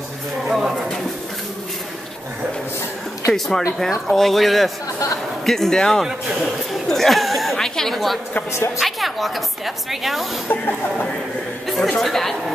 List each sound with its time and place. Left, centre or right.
0.5 s bird: centre
3.3 s speech: centre
6.0 s speech: centre
6.9 s a sound: centre
8.7 s a woman's voice: centre
11.6 s speech: centre